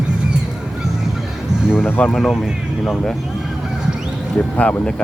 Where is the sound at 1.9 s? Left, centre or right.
Left.